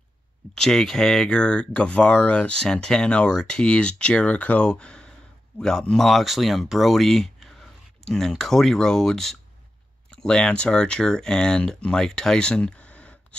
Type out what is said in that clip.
Jake Hager, Guevara, Santana, Ortiz, Jericho. We got Moxley and Brody, and then Cody Rhodes, Lance Archer, and Mike Tyson.